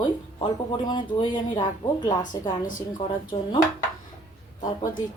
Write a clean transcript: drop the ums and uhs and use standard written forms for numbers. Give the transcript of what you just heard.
অল্প পরিমাণে দই আমি রাখবো গ্লাসে গার্নিশিং করার জন্য। তারপর দিচ্ছি।